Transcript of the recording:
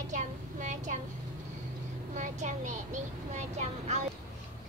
ចាំមកចាំមកចាំណែនេះមកចាំឲ្យ។